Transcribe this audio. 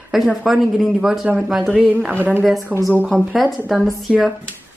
Habe ich einer Freundin geliehen, die wollte damit mal drehen, aber dann wäre es so komplett. Dann ist hier